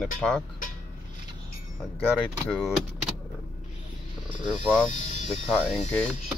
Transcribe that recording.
The park. I got it to reverse the car engage.